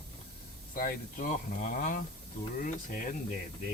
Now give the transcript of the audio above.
사이드 쪽 하나, 둘, 셋, 넷. 네.